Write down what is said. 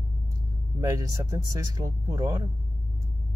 Média de 76 km por hora.